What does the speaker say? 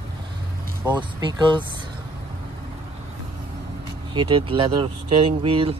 Bose speakers, heated leather steering wheel.